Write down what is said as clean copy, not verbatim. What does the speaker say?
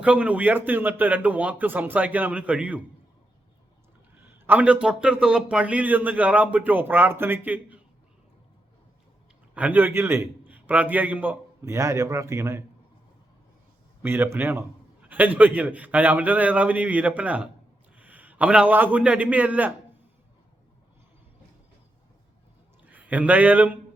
ഇങ്ങനെ ഉയർത്തി നിന്നിട്ട് രണ്ട് വാക്ക് സംസാരിക്കാൻ അവന് കഴിയൂ? അവന്റെ തൊട്ടടുത്തുള്ള പള്ളിയിൽ ചെന്ന് കയറാൻ പറ്റുമോ പ്രാർത്ഥനയ്ക്ക്? അവൻ ചോദിക്കില്ലേ പ്രാർത്ഥിക്കാതിരിക്കുമ്പോൾ, നീ ആരെയാ പ്രാർത്ഥിക്കണേ, വീരപ്പനെയാണോ? ചോദിക്കില്ലേ? കാരണം അവന്റെ നേതാവിന് ഈ വീരപ്പനാ. അവൻ അള്ളാഹുവിന്റെ അടിമയല്ല. എന്തായാലും.